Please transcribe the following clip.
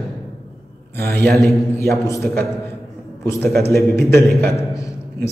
या पुस्तकातल्या विविध लेखात.